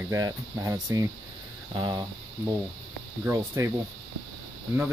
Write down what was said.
Like that I haven't seen. Little girls table. Another.